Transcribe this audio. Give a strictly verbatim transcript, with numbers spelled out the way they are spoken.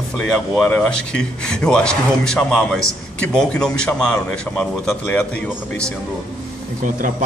Falei, agora eu acho que eu acho que vão me chamar, mas que bom que não me chamaram, né? Chamaram outro atleta e eu acabei sendo Em contrapartida.